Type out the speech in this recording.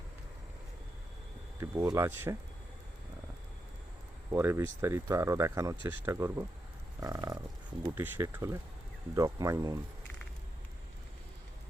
একটি বোল আছে, পরে বিস্তারিত আরও দেখানোর চেষ্টা করব গুটি সেট হলে। ডকমাই মুন।